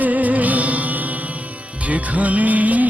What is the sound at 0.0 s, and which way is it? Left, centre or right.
Music, right.